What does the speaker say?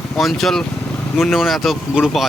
অঞ্চল গুণে মানে এত গরু পাওয়া।